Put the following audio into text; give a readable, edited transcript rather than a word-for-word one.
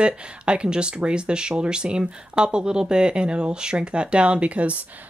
I can just raise this shoulder seam up a little bit and it'll shrink that down because